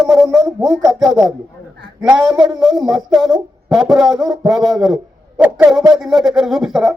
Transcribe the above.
ఎమ్మడి ఉన్నోళ్ళు భూ కబ్జాదారులు, నా ఎమ్మడి ఉన్నోళ్ళు మస్తాను, పబ్బురాజు, ప్రభాకరు. ఒక్క రూపాయి తిన్నట్టు ఎక్కడ చూపిస్తారా?